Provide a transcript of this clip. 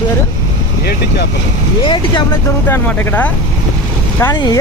ఏటి చేపలు, ఏటి చేపలు అయితే దొరుకుతాయి అనమాట ఇక్కడ. కానీ.